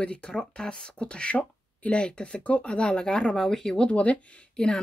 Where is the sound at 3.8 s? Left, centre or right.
Left.